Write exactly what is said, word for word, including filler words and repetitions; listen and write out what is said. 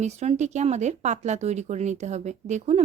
মিশ্রণটিকে আমাদের পাতলা তৈরি করে নিতে হবে। দেখুন।